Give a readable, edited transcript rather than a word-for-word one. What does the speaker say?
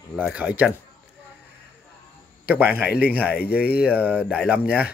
Là khởi tranh. Các bạn hãy liên hệ với Đại Lâm nha.